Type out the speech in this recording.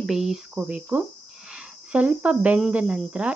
ಬೇಯಿಸ್ಕೋಬೇಕು. ಸ್ವಲ್ಪ ಬೆಂದ ನಂತರ.